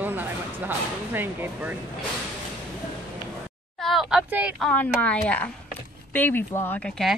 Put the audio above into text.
And then I went to the hospital today and gave birth. So, update on my baby vlog, I guess.